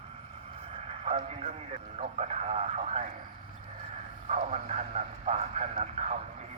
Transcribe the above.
ความจริงก็มีแต่นกกระทาเขาให้ เพราะมันถนัดปากถนัดคำดี